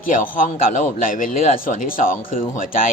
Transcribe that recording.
เกี่ยวข้องกับระบบไหลเวียนเลือดส่วนที่ 2 คือหัวใจ